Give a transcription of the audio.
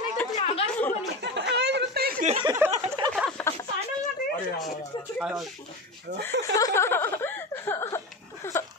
अरे.